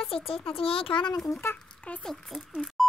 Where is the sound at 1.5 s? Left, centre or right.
Left.